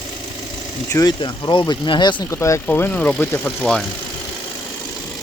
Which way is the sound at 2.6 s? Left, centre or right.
Left.